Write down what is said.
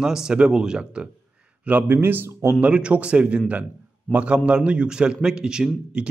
Sebep olacaktı. Rabbimiz onları çok sevdiğinden makamlarını yükseltmek için iki